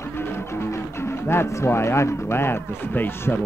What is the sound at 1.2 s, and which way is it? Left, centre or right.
Speech, left.